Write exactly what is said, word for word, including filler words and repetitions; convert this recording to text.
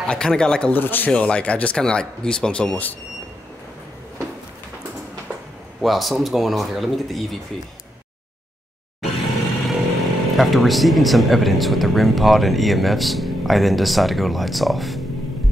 I kind of got like a little chill, like I just kind of like goosebumps almost. Wow, something's going on here. Let me get the E V P. After receiving some evidence with the R E M pod and E M Fs, I then decide to go lights off.